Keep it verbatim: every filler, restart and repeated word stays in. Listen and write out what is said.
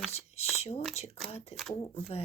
Що чекати у вересні?